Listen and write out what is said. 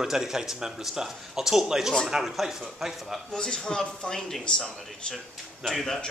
A dedicated member of staff. I'll talk later on how we pay for that. Was it hard finding somebody to do that job?